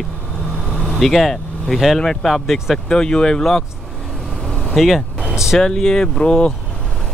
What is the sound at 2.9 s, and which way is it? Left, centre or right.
Speech, centre.